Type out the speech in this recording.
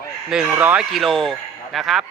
100 กิโลนะครับ